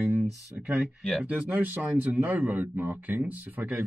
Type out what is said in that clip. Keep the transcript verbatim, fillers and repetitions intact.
Okay. Yeah. If there's no signs and no road markings, if I gave